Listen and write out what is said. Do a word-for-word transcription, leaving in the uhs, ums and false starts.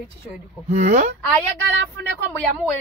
Ayagala afuneko mbu yamuwa.